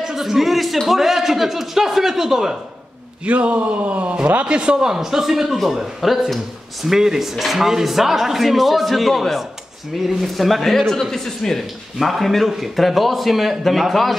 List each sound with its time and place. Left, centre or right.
0.0 s a man's voice: centre
3.3 s a man's voice: right; by 11.6 s centre
12.0 s speech: centre